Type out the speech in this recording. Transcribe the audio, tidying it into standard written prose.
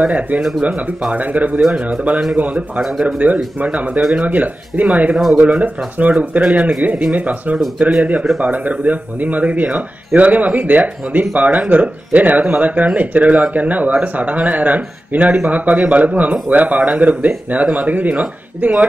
ඇති වෙන්න පුළුවන් අපි පාඩම් කරපු දේවල් නැවත බලන්නේ කොහොමද, පාඩම් කරපු දේවල් ඉක්මනට අමතක වෙනවා කියලා. ඉතින් මම ඒක තමයි ඔයගොල්ලන්ට ප්‍රශ්න වලට උත්තර ලියන්න කිව්වේ. ඉතින් මේ ප්‍රශ්න වලට උත්තර ලියද්දී අපිට පාඩම් කරපු දේවල් හොඳින් මතක තියෙනවා. ඒ වගේම අපි දෙයක් හොඳින් පාඩම් කරොත් ඒ නැවත මතක් කරන්න එච්චර වෙලාවක් යන්නේ නැහැ. ඔයාට සටහන අරන් විනාඩි 5ක් වගේ බලපුවාම ඔයා පාඩම් කරපු දේ නැවත මතක හිටිනවා. ඉතින් ඔයාට